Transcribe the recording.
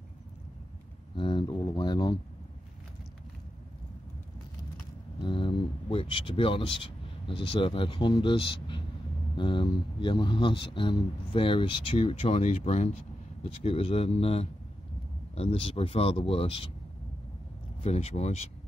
and all the way along. Which, to be honest, as I said, I've had Hondas, Yamahas and various Chinese brands of scooters, and this is by far the worst finish wise.